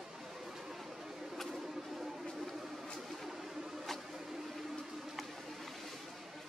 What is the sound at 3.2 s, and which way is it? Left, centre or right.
Music, centre.